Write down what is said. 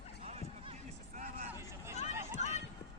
Савочка, активніше, Сава. Ближче, ближче, ближче.